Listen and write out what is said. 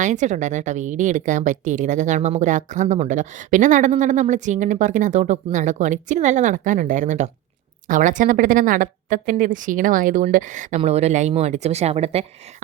വാങ്ങിച്ചിട്ടുണ്ടായിരുന്നു കേട്ടോ. വീഡിയോ എടുക്കാൻ പറ്റിയില്ല. ഇതൊക്കെ കാണുമ്പോൾ നമുക്കൊരു ആക്രാന്തമുണ്ടല്ലോ. പിന്നെ നടന്ന് നടന്ന് നമ്മൾ ചീങ്കണ്ണി പാർക്കിനകത്തോട്ട് നടക്കുവാണ്. ഇച്ചിരി നല്ല നടക്കാനുണ്ടായിരുന്നു കേട്ടോ. അവിടെ ചെന്നപ്പോഴത്തേനും നടത്തത്തിന്റെ ഇത് ക്ഷീണമായതുകൊണ്ട് നമ്മൾ ഓരോ ലൈമും അടിച്ചു. പക്ഷേ അവിടുത്തെ